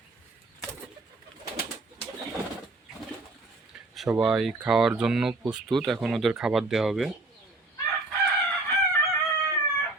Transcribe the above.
সবাই খাওয়ার জন্য প্রস্তুত, এখন ওদের খাবার দেওয়া হবে।